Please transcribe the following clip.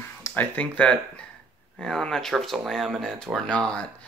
I think that, well, I'm not sure if it's a laminate or not.